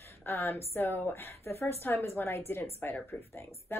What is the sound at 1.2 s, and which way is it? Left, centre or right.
Speech, left.